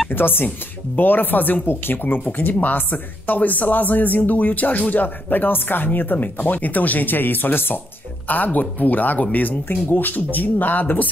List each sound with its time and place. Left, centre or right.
0.1 s speech: left
1.7 s speech: left
2.2 s speech: left
5.9 s speech: left
8.3 s speech: left